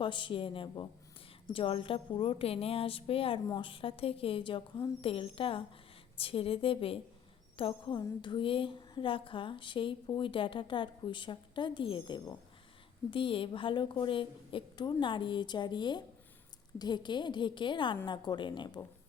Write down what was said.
কষিয়ে নেব। জলটা পুরো টেনে আসবে আর মশলা থেকে যখন তেলটা ছেড়ে দেবে তখন ধুয়ে রাখা সেই পুঁই ডাঁটাটার পুঁই শাকটা দিয়ে দেব। দিয়ে ভালো করে একটু নাড়িয়ে চাড়িয়ে ঢেকে ঢেকে রান্না করে নেব।